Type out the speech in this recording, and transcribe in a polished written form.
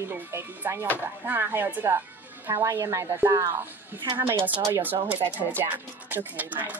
乳，baby 专用的。当然还有这个，台湾也买得到。你看他们有时候会在特价，就可以买。